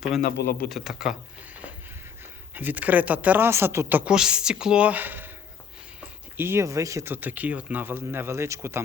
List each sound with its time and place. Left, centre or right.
0.2 s speech: left
0.7 s speech: centre
2.6 s speech: centre
6.3 s speech: centre